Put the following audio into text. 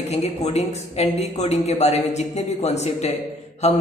देखेंगे codings and decoding के बारे में जितने भी कॉन्सेप्ट है हम।